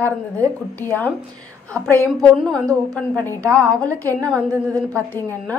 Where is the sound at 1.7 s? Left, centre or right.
Right.